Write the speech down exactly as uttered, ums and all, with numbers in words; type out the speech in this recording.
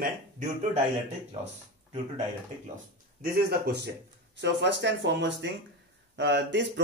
Due to dielectric loss. Due to dielectric loss. This is the question. So first and foremost thing, uh, this